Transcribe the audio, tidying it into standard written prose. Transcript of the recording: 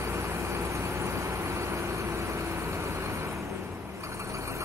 (no speech)